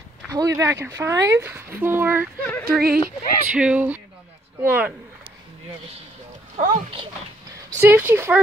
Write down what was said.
We'll be back in 5, 4, 3, 2, 1. You have a seatbelt. Okay. Safety first.